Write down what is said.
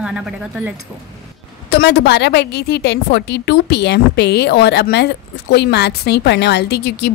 लगाना पड़ेगा, तो let's go. तो मैं दोबारा बैठ गई थी 10:42 PM पे और अब मैं कोई मैथ्स नहीं पढ़ने वाली थी क्योंकि।